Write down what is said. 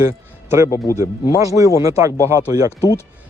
Треба буде. Можливо, не так багато, як тут.